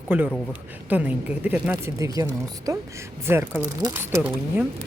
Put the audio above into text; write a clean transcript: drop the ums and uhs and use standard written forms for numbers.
Кольорових, тоненьких, 19,90. Дзеркало двохстороннє.